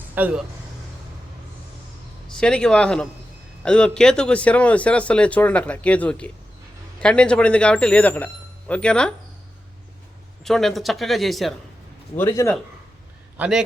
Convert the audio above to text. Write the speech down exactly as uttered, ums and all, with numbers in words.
అదిగో శనికి వాహనం. అదిగో కేతుకు శిర శిరస్సు లేదు చూడండి అక్కడ. కేతువుకి ఖండించబడింది కాబట్టి లేదు అక్కడ. ఓకేనా? చూడండి ఎంత చక్కగా చేశారు. ఒరిజినల్ అనేక.